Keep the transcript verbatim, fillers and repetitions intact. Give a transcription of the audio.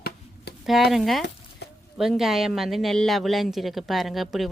பாருங்க, வெங்காயம் வந்து நல்லா விளைஞ்சிருக்கு பாருங்க எப்படி.